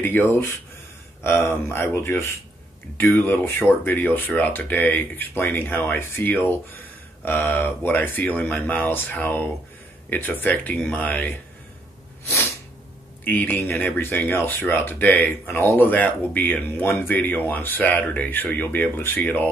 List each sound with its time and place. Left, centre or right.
0.0 s speech: left
13.2 s speech: left